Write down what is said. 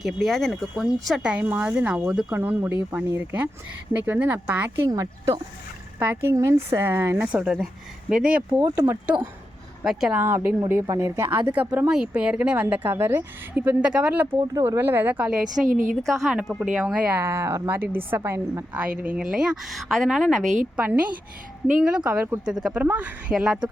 எப்படியாவது எனக்கு கொஞ்சம் டைமாவது நான் ஒதுக்கணும்னு முடிவு பண்ணியிருக்கேன். இன்றைக்கி வந்து நான் பேக்கிங் மட்டும், பேக்கிங் மீன்ஸ் என்ன சொல்கிறது, விதையை போட்டு மட்டும் வைக்கலாம் அப்படின்னு முடிவு பண்ணியிருக்கேன். அதுக்கப்புறமா இப்போ ஏற்கனவே வந்த கவரு, இப்போ இந்த கவரில் போட்டுட்டு ஒரு வேளை விதை காலி ஆயிடுச்சுன்னா இனி இதுக்காக அனுப்பக்கூடியவங்க ஒரு மாதிரி டிஸப்பாயின்மெண்ட் ஆயிடுவீங்க இல்லையா? அதனால் நான் வெயிட் பண்ணி நீங்களும் கவர் கொடுத்ததுக்கப்புறமா எல்லாத்துக்கும்.